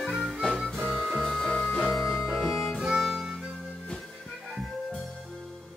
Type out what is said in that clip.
(no speech)